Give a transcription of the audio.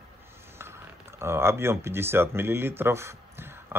Объем 50 мл.